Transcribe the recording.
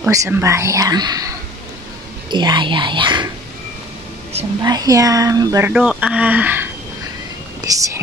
Oh, sembahyang. Ya. Sembahyang, berdoa di sini.